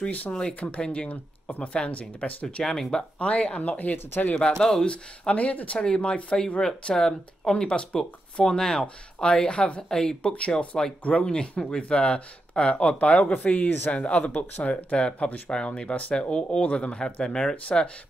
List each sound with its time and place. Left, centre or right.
0.5 s speech: left
2.6 s speech: centre
3.2 s speech: left
3.7 s speech: left
4.4 s speech: centre
4.8 s speech: left
5.8 s speech: left
9.8 s speech: centre
10.2 s speech: left
10.7 s speech: centre
11.1 s speech: left
15.2 s speech: left
15.5 s speech: left